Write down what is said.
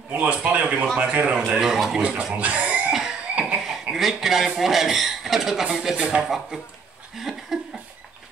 Mulla olisi paljonkin, mutta mä en kerro, mitä Jorma kuiskas mulle. Rikkinäinen puhelin. Katsotaan, miten se tapahtuu.